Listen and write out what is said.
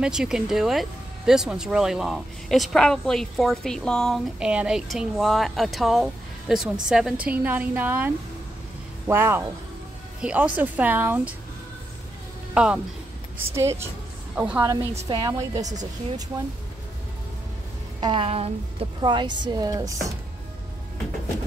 You can do it. This one's really long. It's probably 4 feet long and 18 wide, tall. This one's $17.99. Wow. He also found Stitch Ohana Means Family. This is a huge one. And the price is